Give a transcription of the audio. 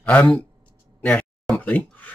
Now, company.